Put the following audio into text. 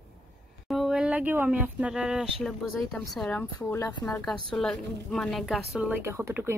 তো এর লাগিও আমি আপনারারে আসলে বুঝাইতাম চাইরাম ফুল আপনার গাছর, মানে গাছর লাগি কতটুকু।